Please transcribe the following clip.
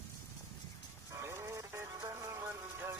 मेरे तन मन।